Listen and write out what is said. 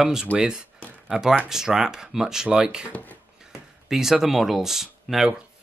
Comes with a black strap, much like these other models. Now,